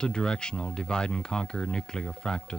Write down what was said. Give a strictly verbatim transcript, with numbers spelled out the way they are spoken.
Multidirectional divide and conquer nucleofractis.